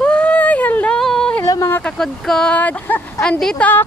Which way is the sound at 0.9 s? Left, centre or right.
Centre.